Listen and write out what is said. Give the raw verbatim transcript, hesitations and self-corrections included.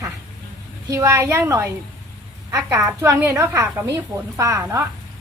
ที่ว่าอย่างหน่อย อากาศช่วงนี้เนาะค่ะ ก็มีฝนฟ้าเนาะ